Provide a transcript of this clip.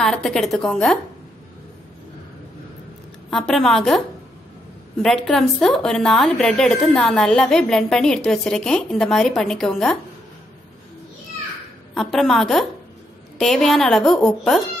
காரத்துக்கு எடுத்துக்கோங்க. அப்புறமாக பிரெட் க்ரம்ஸ் ஒரு 4 பிரெட் எடுத்து நான் நல்லாவே பிளெண்ட் பண்ணி எடுத்து வச்சிருக்கேன். இந்த மாதிரி பண்ணிக்கோங்க. அப்புறமாக தேவையான அளவு உப்பு.